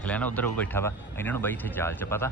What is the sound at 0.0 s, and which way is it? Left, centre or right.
Speech, centre.